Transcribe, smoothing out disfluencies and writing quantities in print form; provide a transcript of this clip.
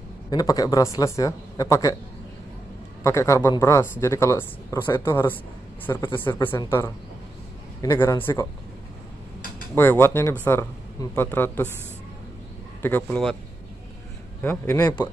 Ini pakai brushless ya. Pakai carbon brush. Jadi kalau rusak itu harus servis di service center. Ini garansi kok. Boy, wattnya ini besar, 430 watt. Ya, ini